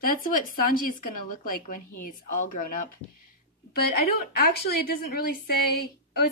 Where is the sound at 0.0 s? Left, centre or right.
Left.